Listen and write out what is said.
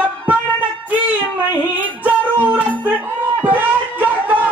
बनण की नहीं जरूरत, पेट का।